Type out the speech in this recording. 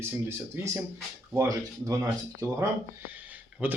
88, важить 12 кг.